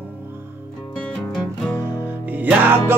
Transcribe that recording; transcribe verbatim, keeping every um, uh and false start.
Jeg går.